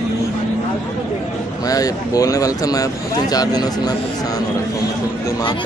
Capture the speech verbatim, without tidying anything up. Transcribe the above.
मैं बोलने वाला था, मैं तीन चार दिनों से मैं परेशान हो रखा हूँ, मतलब दिमाग।